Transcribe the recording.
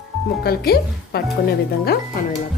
ముక్కలకి పట్టుకునే విధంగా మనం ఇలా.